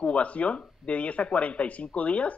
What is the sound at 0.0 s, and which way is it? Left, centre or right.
Speech, left.